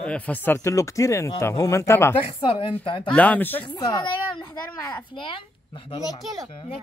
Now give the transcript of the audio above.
فسرت له كثير انت، هو ما انتبه. تخسر انت. لا مش تخسر. نحن دايما بنحضره مع الأفلام. نحضره مع ناكله. الأفلام.